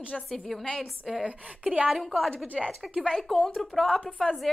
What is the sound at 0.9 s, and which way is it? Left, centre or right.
A woman's voice, centre.